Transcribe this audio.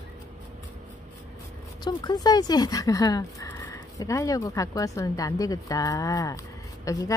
좀 큰 사이즈에다가 제가 하려고 갖고 왔었는데 안 되겠다. 여기가.